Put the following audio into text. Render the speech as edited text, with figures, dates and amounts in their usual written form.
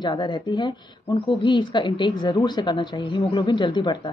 ज़्यादा रहती है, उनको भी इसका इंटेक ज़रूर से करना चाहिए, हीमोग्लोबिन जल्दी बढ़ता है।